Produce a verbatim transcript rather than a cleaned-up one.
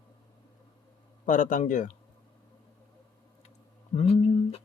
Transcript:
빨아당겨요. 음.